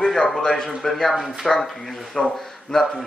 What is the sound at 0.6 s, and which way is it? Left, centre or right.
Speech, centre.